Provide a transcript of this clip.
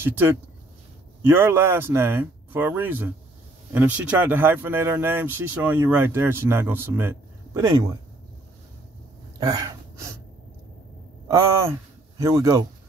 She took your last name for a reason. And if she tried to hyphenate her name, she's showing you right there she's not going to submit. But anyway. Here we go.